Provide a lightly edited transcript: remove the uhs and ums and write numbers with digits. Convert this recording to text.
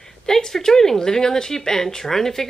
Thanks for joining Living on the Cheap and trying to figure